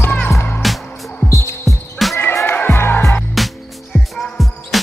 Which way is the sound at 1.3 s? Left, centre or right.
Left.